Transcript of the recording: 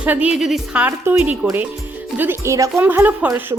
দিয়ে যদি সার তৈরি করে যদি এরকম ভালো